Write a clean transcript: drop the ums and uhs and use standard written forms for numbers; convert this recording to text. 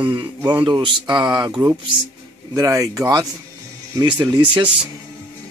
One of those groups that I got, Mr. Lysias.